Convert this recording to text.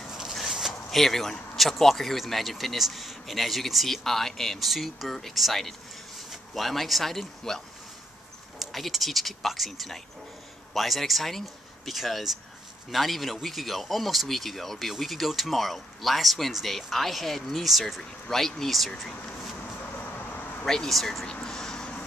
Hey everyone, Chuck Walker here with Imagine Fitness, and as you can see, I am super excited. Why am I excited? Well, I get to teach kickboxing tonight. Why is that exciting? Because not even a week ago, almost a week ago, it'll be a week ago tomorrow, last Wednesday, I had knee surgery, right knee surgery. Right knee surgery.